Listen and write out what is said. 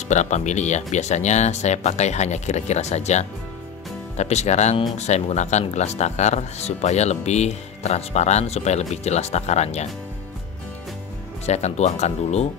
Berapa mili ya, biasanya saya pakai hanya kira-kira saja. Tapi sekarang saya menggunakan gelas takar supaya lebih transparan, supaya lebih jelas takarannya. Saya akan tuangkan dulu.